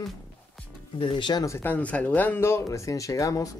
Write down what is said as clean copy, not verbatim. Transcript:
Desde ya nos están saludando, recién llegamos.